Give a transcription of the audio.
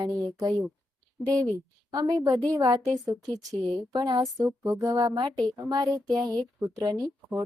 કહ્યું, દેવી, અમે બધી વાતે સુખી છીએ, પણ આ સુખ ભોગવવા માટે અમારે ત્યાં એક પુત્રની ખોટ.